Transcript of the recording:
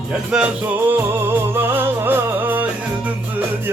Gelmez olaydım.